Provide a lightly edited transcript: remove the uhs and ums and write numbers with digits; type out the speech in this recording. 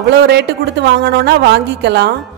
அவ்வளோ ரேட்டு கொடுத்து வாங்கணும்னா வாங்கிக்கலாம்.